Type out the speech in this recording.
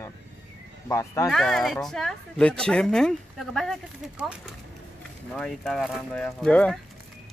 Bastante Nada, le agarró. echaste. Le eché, men. Lo que pasa es que se secó. No, ahí está agarrando ya. Ya ve.